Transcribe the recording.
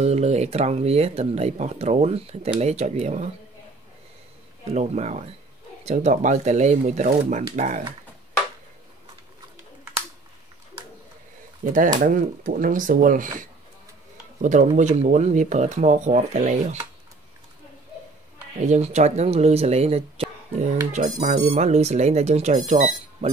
លើអេក្រង់វាទិន្នន័យប៉ុស្តិ៍ drone tele ចុចវាមកលោតមកហើយអញ្ចឹងតបើក tele មួយ drone បានដើរនិយាយទៅអាហ្នឹងពួកហ្នឹងស្រួលព្រោះ drone មួយចំនួនវាប្រើថ្មគ្រាប់ tele ហើយយើងចុចហ្នឹងឮសលេងតែយើងចុចបើកវាមកឮសលេងតែយើងចុចជាប់។